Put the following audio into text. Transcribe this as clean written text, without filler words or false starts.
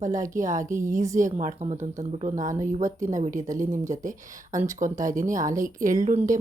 ಸಿಂಪಲಾಗಿ ಹಾಗೆ ಈಸಿಯಾಗಿ ಮಾಡ್ಕೊಬೋದು ಅಂತಂದ್ಬಿಟ್ಟು ನಾನು ಇವತ್ತಿನ ವಿಡಿಯೋದಲ್ಲಿ ನಿಮ್ಮ ಜೊತೆ ಹಂಚ್ಕೊತಾ ಇದ್ದೀನಿ. ಅಲೆ ಎಳ್ಳುಂಡೆ.